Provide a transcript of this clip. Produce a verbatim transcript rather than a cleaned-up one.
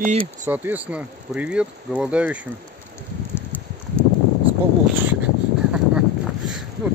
И, соответственно, привет голодающим с Поволжья. Ну,